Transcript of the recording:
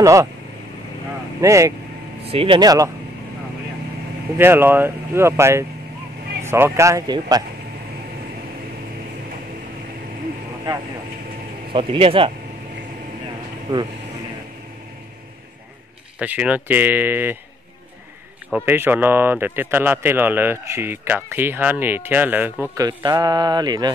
Nó nè xí lên nè lo bây giờ lo ưa phải xó cá hay chữ phải xó tí liệt sao? Ừ. Tại vì nó chỉ họ bây giờ nó để tết ta la tết là lỡ chỉ cả khí han này theo lỡ mất cơ ta liền nữa.